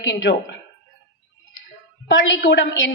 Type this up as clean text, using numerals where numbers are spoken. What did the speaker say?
பள்ளிக்கூடம்.